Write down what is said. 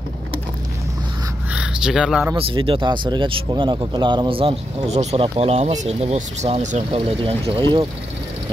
Jigarlarimiz, video ta'siriga tushib qolgan aka-ukalarimizdan uzr so'rab qolamiz. Endi bu специальный съёмка bo'ladigan joyi yo'q.